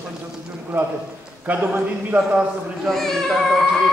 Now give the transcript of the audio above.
Rugăciuni curate, ca dobândind mila Ta să vregească de Tata.